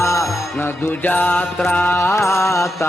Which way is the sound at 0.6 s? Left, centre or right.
Left.